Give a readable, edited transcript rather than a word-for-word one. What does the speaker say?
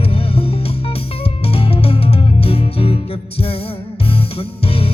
หยุดอยู่กับเธอ คนเดี